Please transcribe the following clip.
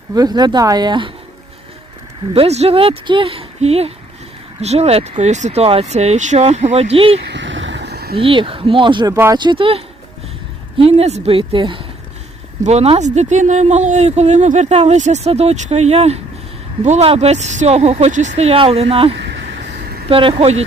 Виглядає без жилетки і жилеткою ситуація. І що водій їх може бачити і не збити. Бо нас з дитиною малою, коли ми верталися з садочка, я була без всього, хоч і стояли на переході.